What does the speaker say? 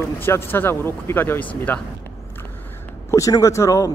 지하 주차장으로 구비가 되어 있습니다. 보시는 것처럼